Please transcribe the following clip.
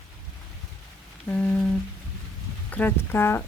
Kredka.